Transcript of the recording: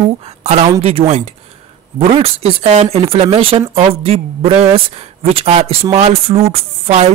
Around the joint. Bursitis is an inflammation of the bursae, which are small fluid-filled.